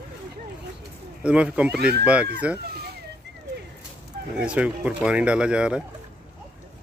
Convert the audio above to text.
ما في complete باقي इसमें ऊपर पानी डाला जा रहा है।